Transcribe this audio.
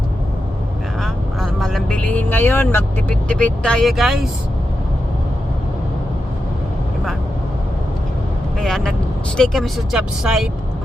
Mahal ang bilihin ngayon. Magtipid-tipid tayo, guys. Diba? Kaya nag-stay kami sa job site.